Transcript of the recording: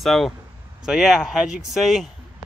So yeah, as you can see,